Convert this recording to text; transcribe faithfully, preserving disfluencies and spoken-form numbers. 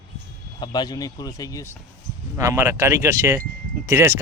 આ બાજુની પૂરું થઈ ગયું છે. આ અમારા કારીગર છે ધીરેશ.